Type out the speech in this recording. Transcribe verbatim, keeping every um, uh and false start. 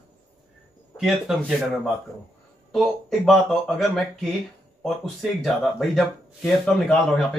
Kth term की अगर मैं बात करूं तो एक बात हो, अगर मैं के और उससे एक ज्यादा, भाई जब केथ टर्म निकाल रहा हूं यहाँ पे।